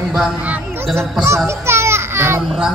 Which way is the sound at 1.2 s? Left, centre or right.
Right.